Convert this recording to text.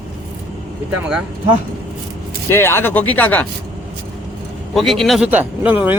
ಬಿತ್ತ ಮಗ. ಏ ಆಗ ಕೊಕ್ಕಿಕಾಗ ಕೊಕ್ಕಿಗೆ ಇನ್ನೂ ಸುತ್ತ ಇನ್ನೊಂದು.